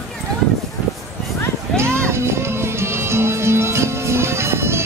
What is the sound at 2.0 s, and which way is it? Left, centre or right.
Music, right.